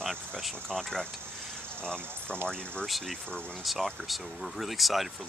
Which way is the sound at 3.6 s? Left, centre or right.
Centre.